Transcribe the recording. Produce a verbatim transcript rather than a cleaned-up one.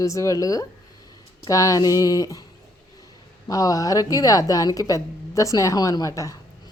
చూసేవాళ్ళు. కానీ మా వారికి దానికి పెద్ద స్నేహం అనమాట.